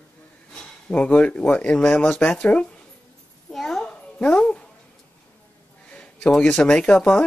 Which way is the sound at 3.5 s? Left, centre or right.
Centre.